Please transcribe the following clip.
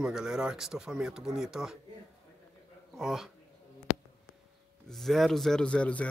Galera, ó que estofamento bonito, ó. Ó. 0000.